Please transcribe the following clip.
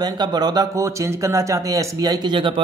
Bank of Baroda को change करना चाहते हैं SBI की जगह पर।